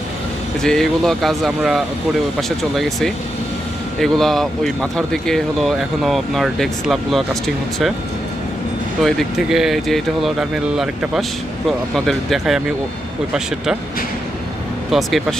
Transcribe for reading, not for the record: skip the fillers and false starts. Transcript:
যে এগুলো কাজ আমরা করে ওই পাশে চলে গেছি। এগুলা ওই মাথার দিকে হলো এখনও আপনার ডেক স্ল্যাবগুলো কাস্টিং হচ্ছে। তো এই দিক থেকে এই যে এটা হলো টার্মিনাল আরেকটা পাশ, তো আপনাদের দেখাই আমি ওই পাশেরটা। তো আজকে এই পাশ।